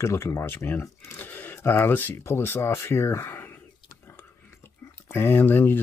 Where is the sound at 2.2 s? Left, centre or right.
Left.